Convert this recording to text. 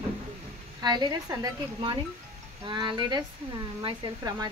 Hi leaders, అందరికీ good morning. Leaders, myself Rama.